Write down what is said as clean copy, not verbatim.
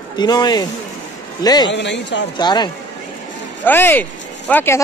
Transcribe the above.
तीनों में ले चार बनाइए, चार। चार हैं। ओए वाह कैसा।